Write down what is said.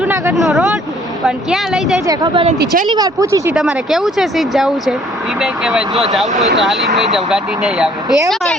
જુનાગઢનો road પણ ક્યાં લઈ જાય છે ખબર નથી. છેલ્લી વાર પૂછી છે, તમારે કેવું છે, સીધ જવું છે? ઈ નહીં કહેવાય, જો જવું હોય તો હાલીને વહી જાવ, ગાડી નહીં આવે. એમ.